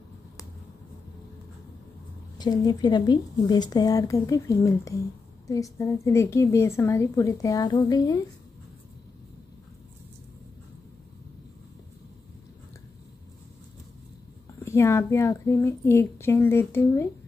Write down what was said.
चलिए फिर अभी बेस तैयार करके फिर मिलते हैं। तो इस तरह से देखिए बेस हमारी पूरी तैयार हो गई है। यहाँ पे आखिरी में एक चेन लेते हुए।